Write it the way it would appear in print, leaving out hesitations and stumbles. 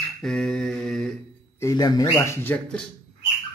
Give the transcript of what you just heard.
Eğlenmeye başlayacaktır.